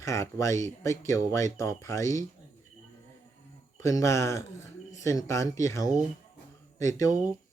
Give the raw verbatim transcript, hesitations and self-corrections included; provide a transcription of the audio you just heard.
ผาดไว้ไปเกี่ยวไว้ต่อไผ เพิ่นว่าเส้นตานที่เฮาได้เตียว。